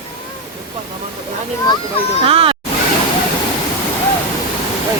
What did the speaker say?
ಹಾ.